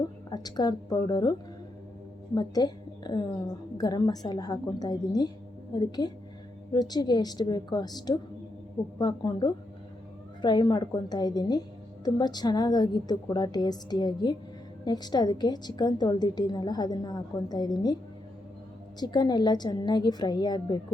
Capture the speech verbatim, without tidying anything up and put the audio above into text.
ಅಚ್ಕಾರದ ಪೌಡರು ಮತ್ತು ಗರಂ ಮಸಾಲ ಹಾಕ್ಕೊತಾ ಇದ್ದೀನಿ. ಅದಕ್ಕೆ ರುಚಿಗೆ ಎಷ್ಟು ಬೇಕೋ ಅಷ್ಟು ಉಪ್ಪು ಹಾಕ್ಕೊಂಡು ಫ್ರೈ ಮಾಡ್ಕೊತಾ ಇದ್ದೀನಿ. ತುಂಬ ಚೆನ್ನಾಗಾಗಿತ್ತು ಕೂಡ ಟೇಸ್ಟಿಯಾಗಿ. ನೆಕ್ಸ್ಟ್ ಅದಕ್ಕೆ ಚಿಕನ್ ತೊಳೆದಿಟ್ಟಿದ್ನಲ್ಲ, ಅದನ್ನು ಹಾಕ್ಕೊತಾ ಇದ್ದೀನಿ. ಚಿಕನ್ ಎಲ್ಲ ಚೆನ್ನಾಗಿ ಫ್ರೈ ಆಗಬೇಕು.